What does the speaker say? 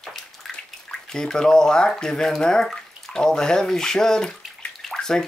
Keep it all active in there. All the heavy should sink.